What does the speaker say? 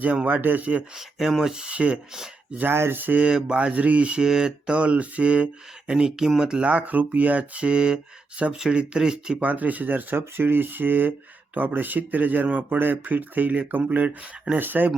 જેમ વાઢે છે એમ જ છે. જાહેર છે, બાજરી છે, તલ છે. એની કિંમત લાખ રૂપિયા છે. સબસિડી 30થી 35 હજાર સબસિડી છે. તો આપણે 70,000માં પડે, ફિટ થઈ લે કમ્પ્લીટ. અને સાહેબ.